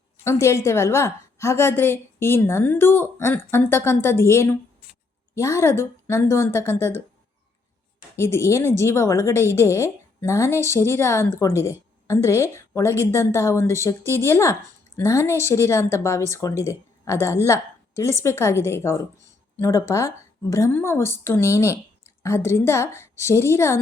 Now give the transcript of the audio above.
ಅಂತ ಹೇಳ್ತೇವಲ್ವಾ? ಹಾಗಾದರೆ ಈ ನಂದು ಅಂತಕ್ಕಂಥದ್ದು ಏನು? ಯಾರದು ನಂದು ಅಂತಕ್ಕಂಥದ್ದು? ಇದು ಏನು ಜೀವ ಒಳಗಡೆ ಇದೆ, ನಾನೇ ಶರೀರ ಅಂದ್ಕೊಂಡಿದೆ. ಅಂದರೆ ಒಳಗಿದ್ದಂತಹ ಒಂದು ಶಕ್ತಿ ಇದೆಯಲ್ಲ, ನಾನೇ ಶರೀರ ಅಂತ ಭಾವಿಸ್ಕೊಂಡಿದೆ. ಅದಲ್ಲ, ತಿಳಿಸ್ಬೇಕಾಗಿದೆ ಈಗ ಅವರು. ನೋಡಪ್ಪ, ಬ್ರಹ್ಮ ವಸ್ತು ನೀನೇ, ಆದ್ದರಿಂದ ಶರೀರ.